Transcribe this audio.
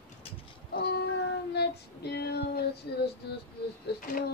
Let's do.